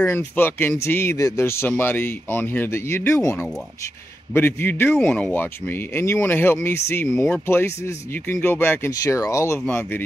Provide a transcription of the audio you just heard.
Guarantee that there's somebody on here that you do want to watch. But if you do want to watch me and you want to help me see more places, you can go back and share all of my videos.